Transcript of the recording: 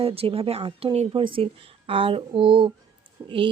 যেভাবে আত্মনির্ভরশীল, আর ও এই।